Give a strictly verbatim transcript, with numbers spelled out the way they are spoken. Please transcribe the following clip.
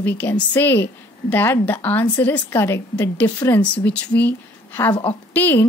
We can say that the answer is correct. The difference which we have obtained.